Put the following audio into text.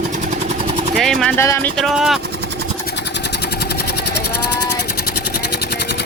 જય માંધાતા મિત્રો.